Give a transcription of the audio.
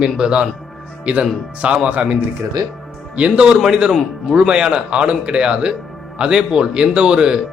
என்பதுதான் இதன் சாரமாக அமைந்திருக்கிறது. எந்த ஒரு மனிதரும் முழுமையான ஆணும் கிடையாது. அதேபோல் எந்த ஒரு